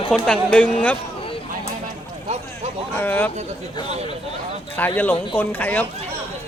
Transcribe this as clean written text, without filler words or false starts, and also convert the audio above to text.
คนต่างดึงครับ ครับ ใครจะหลงกลใครครับ